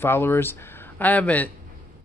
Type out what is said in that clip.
Followers. I haven't.